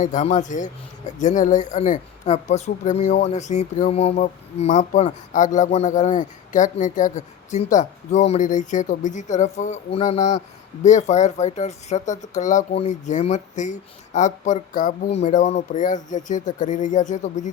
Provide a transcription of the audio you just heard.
ધામા છે, જેને લઈ અને પશુ પ્રેમીઓ અને સિંહ પ્રેમીઓમાં પણ આગ લાગવાના કારણે ક્યાંક ને ક્યાંક ચિંતા જોવા મળી રહી છે. તો બીજી તરફ ઉનાના બે ફાયર ફાઇટર્સ સતત કલાકોની જહેમતથી આગ પર કાબૂ મેળવવાનો પ્રયાસ જે છે તે કરી રહ્યા છે. તો બીજી